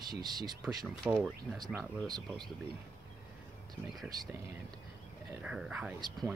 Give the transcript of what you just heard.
She's pushing them forward, and that's not what it's supposed to be. To make her stand at her highest point.